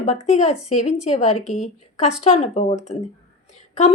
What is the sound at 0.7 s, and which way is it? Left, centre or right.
A woman's voice, left.